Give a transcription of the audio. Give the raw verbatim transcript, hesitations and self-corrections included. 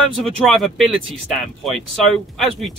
In terms of a drivability standpoint, so as we